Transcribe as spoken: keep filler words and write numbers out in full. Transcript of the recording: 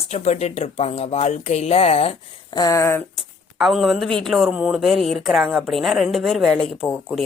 கஷ்டப்பட்டுட்டு இருப்பாங்க வாழ்க்கையில். அவங்க வந்து வீட்டில் ஒரு மூணு பேர் இருக்கிறாங்க அப்படின்னா ரெண்டு பேர் வேலைக்கு போகக்கூடிய.